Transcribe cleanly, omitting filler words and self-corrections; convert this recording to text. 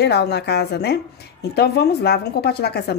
Geral na casa, né? Então, vamos lá, vamos compartilhar com essa.